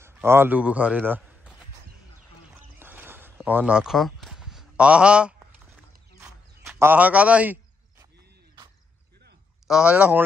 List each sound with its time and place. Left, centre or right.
0.0 s a man's voice: centre
2.8 s a sound: centre
9.7 s speech: centre